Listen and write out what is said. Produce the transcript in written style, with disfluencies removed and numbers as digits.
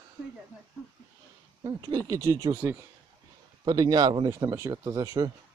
Csak egy kicsit csúszik. Pedig nyár van és nem esik az eső.